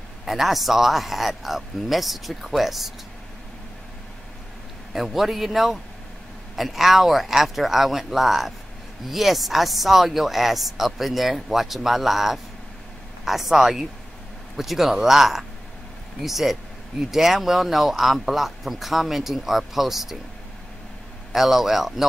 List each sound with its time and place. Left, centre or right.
0.2 s speech: centre
4.9 s speech: centre
21.3 s speech: centre